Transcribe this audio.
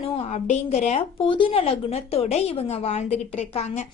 அப்படிங்கிற பொதுநல குணத்தோட இவங்க வாழ்ந்துகிட்டு இருக்காங்க.